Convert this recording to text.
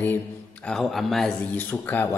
Aho amazi yisuka.